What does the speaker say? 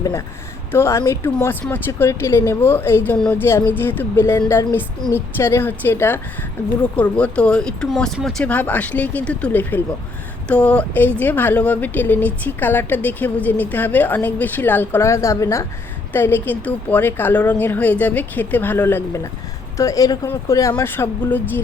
না। তো আমি একটু মচমচে করে টেলে নেব, এই জন্য যে আমি যেহেতু ব্লেন্ডার মিক্সচারে হচ্ছে এটা গুঁড়ো করব, তো একটু মচমচে ভাব আসলেই কিন্তু তুলে ফেলবো। তো এই যে ভালোভাবে টেলে নিচ্ছি, কালারটা দেখে বুঝে নিতে হবে, অনেক বেশি লাল করা যাবে না, তাইলে কিন্তু পরে কালো রঙের হয়ে যাবে, খেতে ভালো লাগবে না। তো এরকম করে আমার সবগুলো জিরা।